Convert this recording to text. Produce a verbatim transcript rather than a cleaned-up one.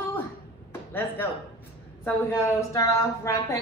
Let's go. So we gonna start off rock, paper.